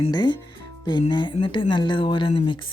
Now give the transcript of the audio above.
ഉണ്ട്. പിന്നെ എന്നിട്ട് നല്ലതുപോലെ ഒന്ന് മിക്സ്.